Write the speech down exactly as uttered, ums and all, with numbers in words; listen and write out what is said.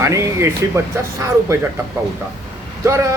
आणि ए सी बसचा सहा रुपयाचा टप्पा होता. तर.